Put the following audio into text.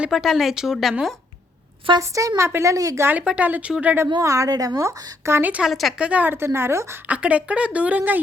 గాలిపటాలని చూడడము. First time మా పిల్లలు ఈ గాలిపటాలు చూడడము, ఆడడము. కానీ చాలా చక్కగా ఆడుతున్నారు. అక్కడెక్కడో దూరంగా.